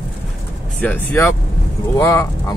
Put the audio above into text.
Siap-siap keluar.